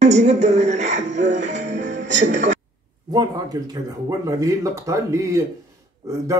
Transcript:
عندي مدة وأنا نحب نشدك. Voilà، قال لك هذا هو، هذه اللقطة اللي.